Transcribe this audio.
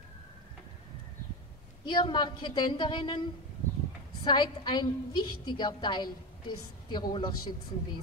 Ihr Marketenderinnen seid ein wichtiger Teil des Tiroler Schützenwesens.